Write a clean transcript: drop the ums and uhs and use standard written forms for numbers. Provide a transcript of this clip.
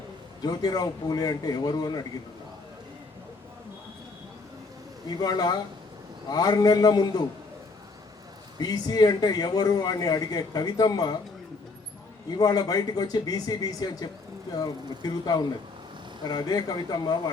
జ్యోతిరావు పూలే అంటే ఎవరు అని అడిగిండ్రు. ఇవాళ 6 నెలల ముందు బీసీ అంటే ఎవరు అని అడిగే కవితమ్మ ఇవాళ బయటికి వచ్చి బీసీ బీసీ అని తిరుగుతూ ఉన్నది. మరి అదే కవితమ్మ.